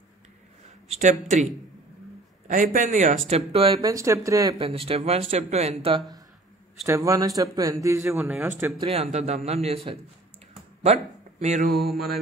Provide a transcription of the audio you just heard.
Step 3 అయిపోయింది ఇక. Step 2 అయిపోయింది, స్టెప్ 3 అయిపోయింది. స్టెప్ 1 స్టెప్ 2 ఎంత, స్టెప్ 1 స్టెప్ 2 ఎంత ఈజీగా ఉన్నాయో స్టెప్ 3 అంత దమ్దమ్ చేస్తుంది. బట్ మీరు మన